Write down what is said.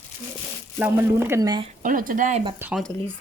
เรามาลุ้นกันไหมว่าเราจะได้บัตรทองจากลิ